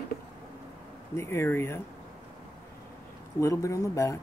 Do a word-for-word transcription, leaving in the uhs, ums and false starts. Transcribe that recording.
The area, a little bit on the back.